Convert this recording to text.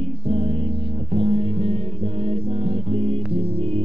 Sight. A blind man's eyes are clear to see.